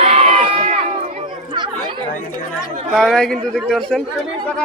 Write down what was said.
তারাই কিন্তু দেখতে পাচ্ছেন।